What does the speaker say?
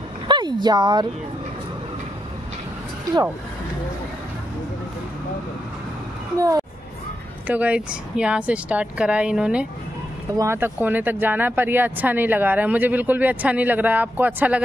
हाँ यार जाओ। तो गाइज यहाँ से स्टार्ट करा है इन्होंने, वहाँ तक कोने तक जाना है, पर ये अच्छा नहीं लगा रहा है मुझे, बिल्कुल भी अच्छा नहीं लग रहा है। आपको अच्छा लग